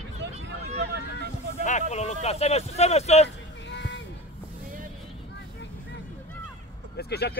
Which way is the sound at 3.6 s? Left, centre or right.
Left.